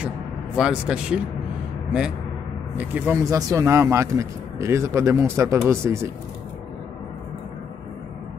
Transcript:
Vários caixilhos, né? E aqui vamos acionar a máquina aqui, beleza? Para demonstrar para vocês aí.